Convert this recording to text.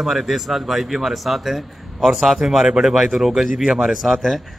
हमारे देशराज भाई भी हमारे साथ हैं और साथ में हमारे बड़े भाई दरोगा जी भी हमारे साथ हैं।